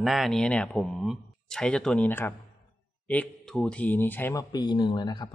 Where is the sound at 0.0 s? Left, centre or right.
Centre.